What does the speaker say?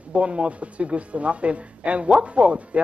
Bournemouth 2-0. And Watford, they